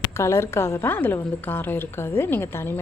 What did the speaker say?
கலருக்காக தான் அதில் வந்து காரம் இருக்காது. நீங்கள் தனி.